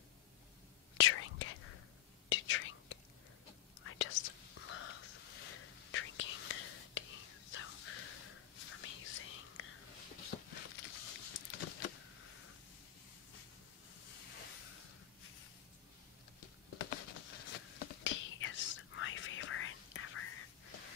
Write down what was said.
Drink. To drink. I just love drinking tea. So amazing. Tea is my favorite ever.